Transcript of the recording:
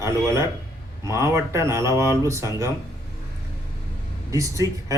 அலுவலர், மாவட்ட நலவாழ்வு சங்கம், டிஸ்ட்ரிக்ட்.